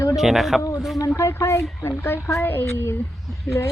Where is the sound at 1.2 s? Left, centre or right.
Left.